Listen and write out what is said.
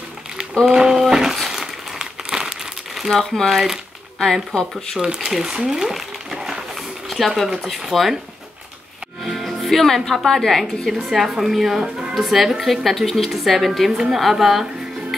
Und nochmal ein Paw Patrol Kissen. Ich glaube, er wird sich freuen. Für meinen Papa, der eigentlich jedes Jahr von mir dasselbe kriegt. Natürlich nicht dasselbe in dem Sinne, aber